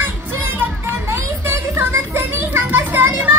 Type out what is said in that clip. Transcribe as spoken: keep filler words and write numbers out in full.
昼夜逆転メインステージ争奪戦に参加しております。